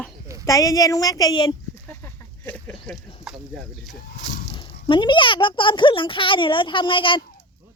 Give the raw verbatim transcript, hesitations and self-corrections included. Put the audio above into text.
ใจเย็นๆลุงแม็กใจเย็น ทำยากเลย มันไม่ยากหรอกตอนขึ้นหลังคาเนี่ยเราทำไงกัน